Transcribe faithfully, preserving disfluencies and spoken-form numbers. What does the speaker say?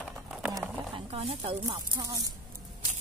Nè, các bạn coi nó tự mọc thôi.